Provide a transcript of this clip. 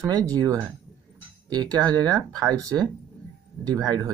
में 0 है, तो ये क्या हो जाएगा, 5 से डिवाइड हो।